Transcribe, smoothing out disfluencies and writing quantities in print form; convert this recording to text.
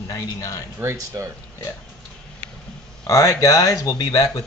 99. Great start. Yeah. All right, guys, we'll be back with